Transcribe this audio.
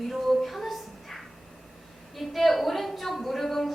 위로 펴놓습니다. 이때 오른쪽 무릎은